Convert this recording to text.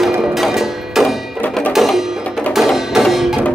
(no speech)